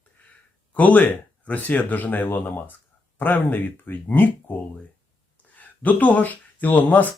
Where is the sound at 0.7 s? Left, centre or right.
Left.